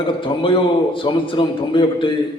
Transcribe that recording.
90వ సంవత్సరం 91.